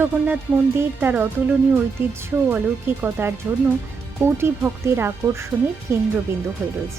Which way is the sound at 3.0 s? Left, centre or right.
Right.